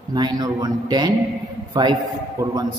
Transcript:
9 और 1 10, 5 और 1।